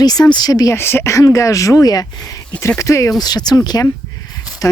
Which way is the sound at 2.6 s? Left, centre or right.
Left.